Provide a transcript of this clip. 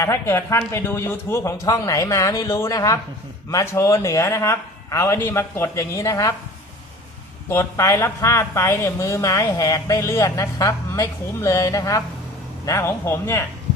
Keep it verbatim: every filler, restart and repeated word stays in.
ถ้าเกิดท่านไปดู YouTube ของช่องไหนมาไม่รู้นะครับ มาโชว์เหนือนะครับ เอาอันนี้มากดอย่างนี้นะครับ กดไปแล้วพลาดไปเนี่ยมือไม้แหกได้เลือดนะครับ ไม่คุ้มเลยนะครับ นะของผมเนี่ย